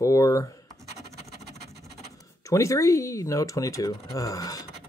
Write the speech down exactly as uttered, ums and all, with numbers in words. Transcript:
Four. twenty-three! No, twenty-two. Ah.